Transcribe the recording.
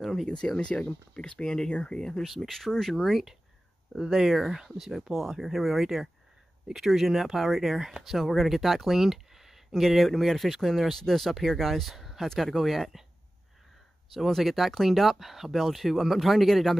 I don't know if you can see it. Let me see if I can expand it here. Yeah, there's some extrusion right there. Let me see if I can pull off here. Here we go, right there. The extrusion in that pile right there. So we're going to get that cleaned and get it out, and we got to finish cleaning the rest of this up here, guys. That's got to go yet. So once I get that cleaned up, I'll be able to, I'm trying to get it done.